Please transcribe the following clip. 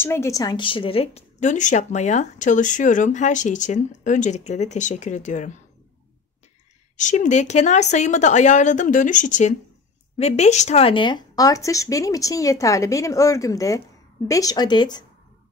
Geçen kişilere dönüş yapmaya çalışıyorum. Her şey için öncelikle de teşekkür ediyorum. Şimdi kenar sayımı da ayarladım dönüş için ve 5 tane artış benim için yeterli. Benim örgümde 5 adet.